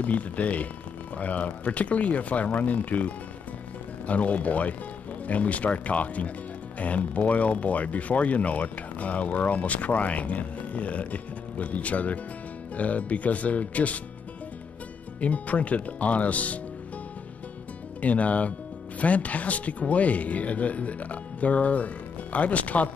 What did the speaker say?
Me today, particularly if I run into an old boy and we start talking, and boy, oh boy, before you know it, we're almost crying with each other because they're just imprinted on us in a fantastic way. I was taught.